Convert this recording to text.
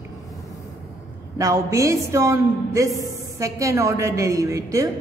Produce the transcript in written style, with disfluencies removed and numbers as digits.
Now based on this second order derivative,